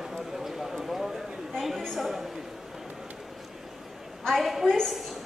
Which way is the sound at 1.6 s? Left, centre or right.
Centre.